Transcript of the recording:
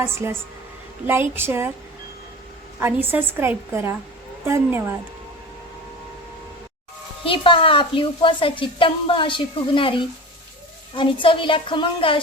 असल्यास like, share आणि subscribe करा. धन्यवाद. ही पहा आपली उपवासाची टंब अशी फुगणारी आणि चवीला खमंग.